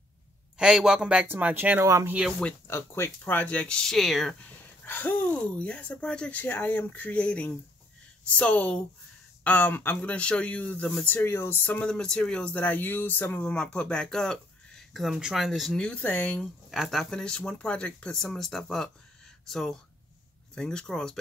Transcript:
Hey, welcome back to my channel. I'm here with a quick project share. Oh, yes, a project share I am creating. So, I'm going to show you the materials, some of the materials that I use, some of them I put back up because I'm trying this new thing. After I finish one project, put some of the stuff up. So, fingers crossed.